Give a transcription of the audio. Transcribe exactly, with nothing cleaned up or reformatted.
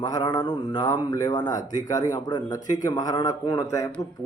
મહારાણાનું નામ લેવાના અધિકારી આપણે નથી કે મહારાણા કોણ હતા એમનું.